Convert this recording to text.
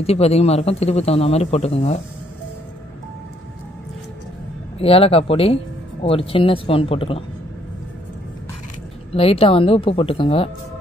தித்திப்பு அதிகமாக இருக்கும், தித்திப்பு தகுந்த மாதிரி போட்டுக்கோங்க. ஏலக்காய் பொடி ஒரு சின்ன ஸ்பூன் போட்டுக்கலாம். லைட்டாக வந்து உப்பு போட்டுக்கோங்க.